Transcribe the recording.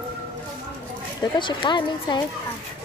Để có sự cá mình xem.